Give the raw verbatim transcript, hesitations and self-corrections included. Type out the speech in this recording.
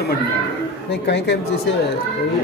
समझ में आएगा। नहीं, कहीं कहीं जैसे।